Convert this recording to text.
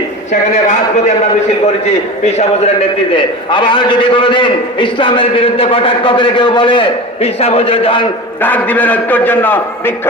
সেখানে রাজপথে আমরা মিছিল করেছি পীর সাহেব হুজুরের নেতৃত্বে। আবার যদি কোনোদিন ইসলামের বিরুদ্ধে কটাক্ষ করে কেউ বলে, পীর সাহেব হুজুর যখন ডাক দিবেন ঐক্যের জন্য, বিক্ষোভ।